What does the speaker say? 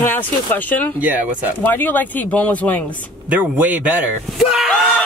Can I ask you a question? Yeah, what's up? Why do you like to eat boneless wings? They're way better.